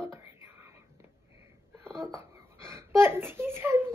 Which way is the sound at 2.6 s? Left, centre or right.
Centre.